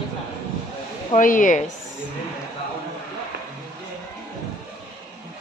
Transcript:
4 years.